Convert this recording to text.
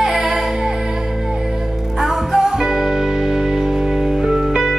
I'll go.